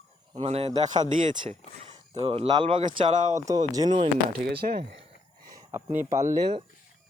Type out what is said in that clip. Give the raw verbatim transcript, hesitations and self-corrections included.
মানে দেখা দিয়েছে। তো লালবাগের চারা অত জেনুইন না, ঠিক আছে? আপনি পারলে।